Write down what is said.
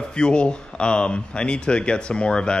Fuel, I need to get some more of that.